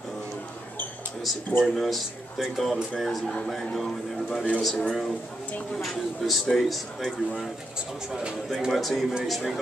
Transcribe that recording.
And supporting us. Thank all the fans in Orlando and everybody else around the states. Thank you, Ryan. Thank my teammates. Thank